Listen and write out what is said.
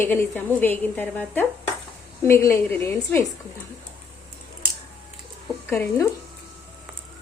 వేగనిద్దాము. వేగిన తర్వాత మిగిలిన ఇంగ్రీడియంట్స్ వేసుకుందాము. ఒక్క రెండు.